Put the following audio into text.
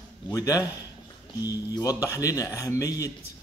وده يوضح لنا أهمية.